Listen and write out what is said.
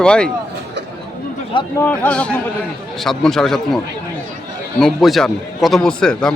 ভাই? 7 মণ, 7.5 মণ। 7 মণ, 7.5 মণ। 90 চান। কত বলছে দাম?